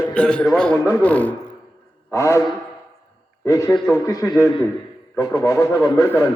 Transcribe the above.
ठिकाणी त्रिवार वंदन करून आज 134वी जयंती डॉक्टर बाबासाहेब आंबेडकरांची.